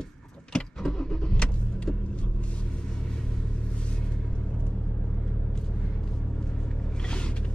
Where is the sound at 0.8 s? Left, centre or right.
Centre.